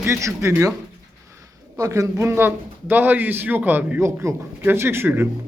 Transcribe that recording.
Geç yükleniyor. Bakın bundan daha iyisi yok abi. Yok yok. Gerçek söylüyorum.